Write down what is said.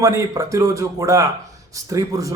అని ప్రతిరోజు కూడా స్త్రీ పురుషులు.